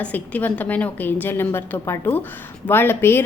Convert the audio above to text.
శక్తివంతమైన ఒక ఏంజల్ నెంబర్తో పాటు వాళ్ళ పేరు.